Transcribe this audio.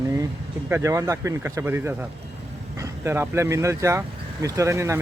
आणि तुमका जेवण दाखवीन कशा पद्धतीचं असतात. तर आपल्या मिनलच्या मिस्टरांनी ना.